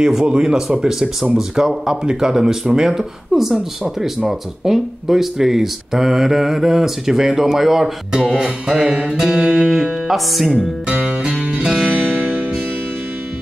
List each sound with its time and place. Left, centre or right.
0.0 s speech: centre
8.7 s music: right
9.1 s speech: centre
9.4 s music: right
10.0 s speech: centre
10.9 s music: right
11.9 s music: right